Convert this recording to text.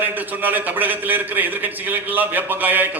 என்று சொன்னாலே தமிழகத்தில் இருக்கிற எதிர்க்கட்சிகளுக்கெல்லாம் வேப்பங்காயாய்.